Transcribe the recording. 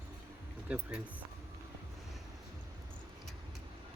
Okay friends.